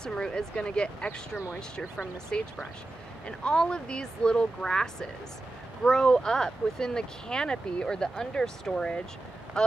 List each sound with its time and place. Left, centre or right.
0.0 s speech: centre
2.3 s speech: centre
5.9 s speech: centre